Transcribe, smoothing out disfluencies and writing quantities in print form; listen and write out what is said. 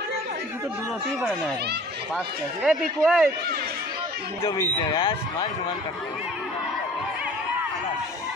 পিকু তো দূর হতেই পারে না এখন। পাঁচটা এ পিকু, এই জমিছে, হ্যাঁ, সমান সমান কাটতে।